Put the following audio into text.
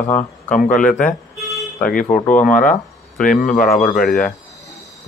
सा कम कर लेते हैं ताकि फ़ोटो हमारा फ्रेम में बराबर बैठ जाए।